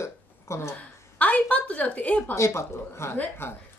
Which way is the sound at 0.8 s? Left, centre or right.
Left.